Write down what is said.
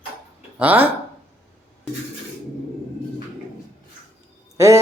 हा. ए.